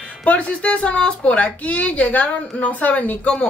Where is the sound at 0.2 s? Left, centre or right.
Left.